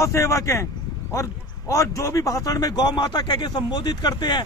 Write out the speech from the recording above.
सेवक हैं और जो भी भाषण में गौ माता कह के संबोधित करते हैं।